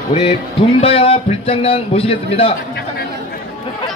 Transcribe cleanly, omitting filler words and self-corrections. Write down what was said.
우리 붐바야와 불장난 모시겠습니다.